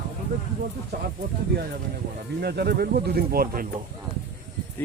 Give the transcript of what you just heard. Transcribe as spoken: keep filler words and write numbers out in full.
আমাদের কি বলতো, চার পর তো দেওয়া যাবে না, বলা বিনা চারে ফেলবো, দুদিন পর ফেলবো।